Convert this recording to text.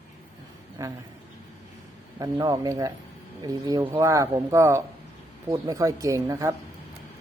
บ้านนอกนี่แหละรีวิวเพราะว่าผมก็ พูดไม่ค่อยเก่งนะครับ